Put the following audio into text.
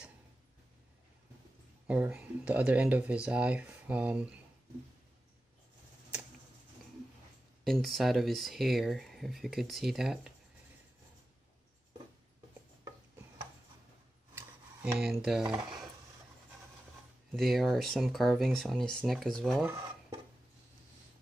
or the other end of his eye from inside of his hair, if you could see that. And there are some carvings on his neck as well.